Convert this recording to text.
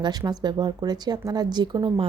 পাঙ্গাস মাছ ব্যবহার করেছি। আপনারা যে কোনো মাছ।